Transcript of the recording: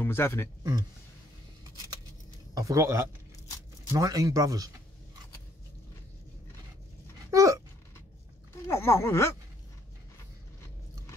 Was having it. I forgot that. 19 brothers. Look, not much, is it?